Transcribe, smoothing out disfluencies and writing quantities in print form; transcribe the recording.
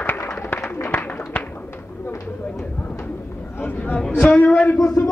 So you ready for some